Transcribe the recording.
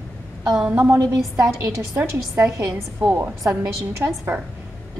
Normally we set it 30 seconds for sublimation transfer.